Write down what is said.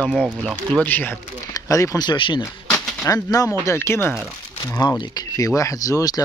موف ولا كل واحد واش يحب. هذه ب 25,000. عندنا موديل كيما هذا، هاوليك فيه واحد زوج.